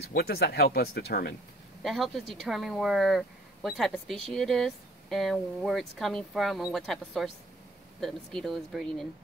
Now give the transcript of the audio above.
What does that help us determine? That helps us determine what type of species it is and where it's coming from and what type of source the mosquito is breeding in.